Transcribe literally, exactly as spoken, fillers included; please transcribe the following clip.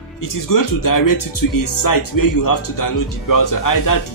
It is going to direct you to a site where you have to download the browser, either the